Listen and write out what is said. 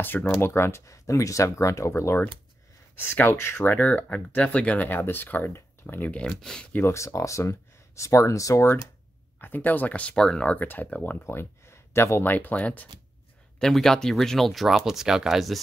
Normal Grunt. Then we just have Grunt Overlord. Scout Shredder. I'm definitely going to add this card to my new game. He looks awesome. Spartan Sword. I think that was like a Spartan archetype at one point. Devil Nightplant. Then we got the original Droplet Scout, guys. This